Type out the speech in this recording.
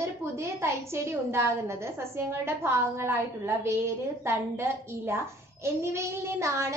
ഒരു പുതിയ തൈച്ചെടി ഉണ്ടാകുന്നത് സസ്യങ്ങളുടെ ഭാഗങ്ങളായിട്ടുള്ള വേര്, തണ്ട്, ഇല എന്നിവയിൽ നിന്നാണ്.